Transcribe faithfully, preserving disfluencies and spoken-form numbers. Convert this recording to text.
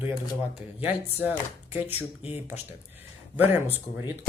Я додавати яйця, кетчуп і паштет. Беремо сковорідку.